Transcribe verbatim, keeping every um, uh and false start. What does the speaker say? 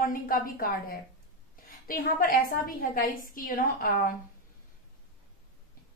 Warning का भी card है। तो यहाँ पर ऐसा भी है गाइस कि you know.